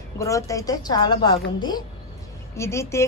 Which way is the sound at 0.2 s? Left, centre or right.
Centre.